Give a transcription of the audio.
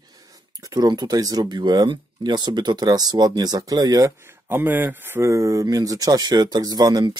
którą tutaj zrobiłem. Ja sobie to teraz ładnie zakleję, a my w międzyczasie tak zwanym.